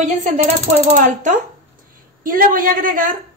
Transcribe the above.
Voy a encender a fuego alto y le voy a agregar